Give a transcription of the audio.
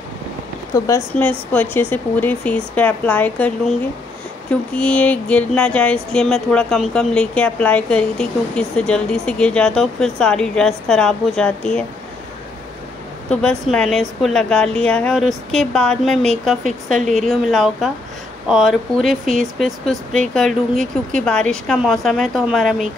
तो बस मैं इसको अच्छे से पूरे फेस पे अप्लाई कर लूँगी, क्योंकि ये गिर ना जाए इसलिए मैं थोड़ा कम कम लेके अप्लाई करी थी, क्योंकि इससे जल्दी से गिर जाता और फिर सारी ड्रेस ख़राब हो जाती है। तो बस मैंने इसको लगा लिया है। और उसके बाद मैं मेकअप फिक्सर ले रही हूँ मिलाओ का, और पूरे फेस पे इसको स्प्रे कर लूँगी, क्योंकि बारिश का मौसम है तो हमारा मेकअप।